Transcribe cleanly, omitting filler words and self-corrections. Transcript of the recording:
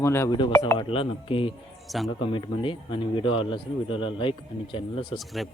तुम्हाला हा व्हिडिओ कसा वाटला नक्की सांगा कमेंटमध्ये आणि व्हिडिओ आवडला असेल व्हिडिओला लाईक आणि चॅनलला सबस्क्राईब.